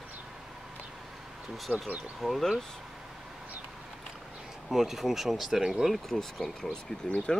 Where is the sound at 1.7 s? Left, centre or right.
Right.